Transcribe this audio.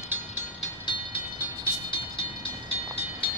(no speech)